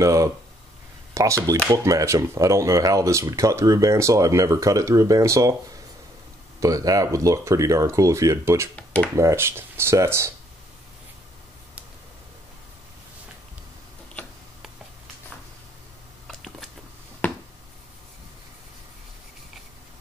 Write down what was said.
Possibly book match them. I don't know how this would cut through a bandsaw. I've never cut it through a bandsaw, but that would look pretty darn cool if you had book matched sets.